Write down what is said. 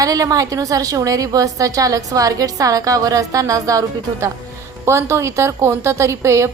मिळालेल्या माहितीनुसार शिवनेरी बसचा चालक स्वारगेट स्थानकावर असतानाच दारू पित होता, पण तो इतर कोणतं तरी पेय.